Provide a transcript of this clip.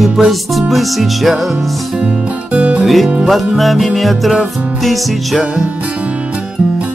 Выпасть бы сейчас, ведь под нами метров тысяча.